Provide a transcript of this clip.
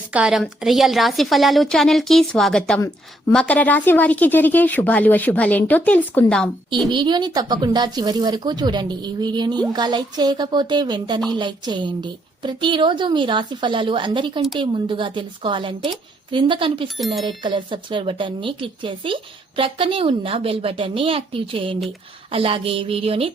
నమస్కారం. రియల్ రాశి ఫలాలు ఛానల్ కి స్వాగతం. మకర రాశి వారికి జరిగే శుభాలు అశుభాలేంటో తెలుసుకుందాం. ఈ వీడియోని తప్పకుండా చివరి వరకు చూడండి. ఈ వీడియోని ఇంకా లైక్ చేయకపోతే వెంటనే లైక్ చేయండి. ప్రతిరోజు మీ రాశి ఫలాలు అందరికంటే ముందుగా తెలుసుకోవాలంటే క్రింద కనిపిస్తున్న red colour subscribe button ని క్లిక్ చేసి ప్రక్కనే ఉన్న బెల్ బటన్ ని యాక్టివ్ చేయండి. అలాగే ఈ వీడియోని